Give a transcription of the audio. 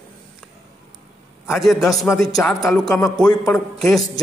આજે 10માંથી 4 તાલુકામાં કોઈ પણ કેસ.